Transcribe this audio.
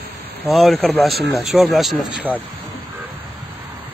هاوليك 4 سنات، شو 4 سنات كاش قاعد.